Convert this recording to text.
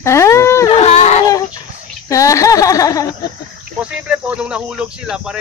Posible po nung nahulog sila, pare.